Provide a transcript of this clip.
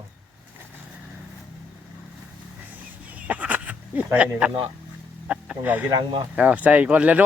ใส่นี่ก่อนเนาะ ต้องเราทีหลังบ่ เอาใส่ก่อนแล้วเนาะ